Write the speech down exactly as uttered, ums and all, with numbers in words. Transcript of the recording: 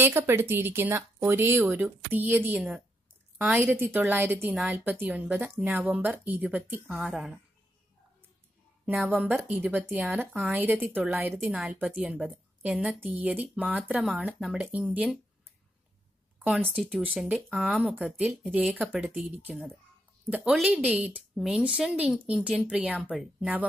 രേഖപ്പെടുത്തിയിരിക്കുന്ന ഒരേ ഒരു തീയതി എന്ന് ആയിരത്തി തൊള്ളായിരത്തി നാൽപ്പത്തി ഒൻപത് നവംബർ ഇരുപത്തി ആറാണ്. നവംബർ ഇരുപത്തിയാറ് ആയിരത്തി തൊള്ളായിരത്തി നാൽപ്പത്തി ഒൻപത് എന്ന തീയതി മാത്രമാണ് നമ്മുടെ ഇന്ത്യൻ കോൺസ്റ്റിറ്റ്യൂഷന്റെ ആമുഖത്തിൽ രേഖപ്പെടുത്തിയിരിക്കുന്നത്. The only date mentioned in Indian preamble, November.